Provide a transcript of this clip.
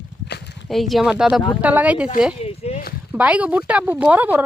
এই যে আমার দাদা ভুট্টা লাগাইতেছে। ভাই গো, ভুট্টা বড় বড়।